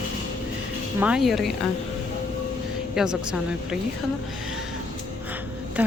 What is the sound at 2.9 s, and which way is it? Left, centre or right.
Speech, centre.